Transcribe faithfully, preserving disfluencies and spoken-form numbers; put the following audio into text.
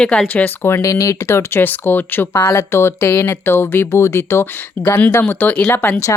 అభిషేకాలు చేసుకోండి. నీటితోటి చేసుకోవచ్చు, పాలతో, తేనెతో, విభూదితో, గంధముతో, ఇలా పంచ.